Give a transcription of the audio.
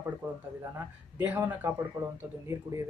ಕಾಪಾಡ್ಕೊಳ್ಳುವಂಥ ವಿಧಾನ, ದೇಹವನ್ನು ಕಾಪಾಡ್ಕೊಳ್ಳುವಂಥದ್ದು ನೀರು ಕುಡಿಯೋ.